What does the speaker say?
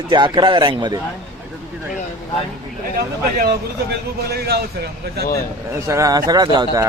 11व्या rank मध्ये. सगळाच गावचा.